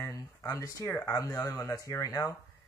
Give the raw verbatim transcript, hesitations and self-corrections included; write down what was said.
And I'm just here. I'm the only one that's here right now.